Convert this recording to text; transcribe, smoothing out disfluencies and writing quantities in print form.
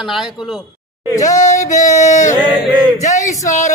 నాయకులు. జై భీమ్, జై స్వరాజ్.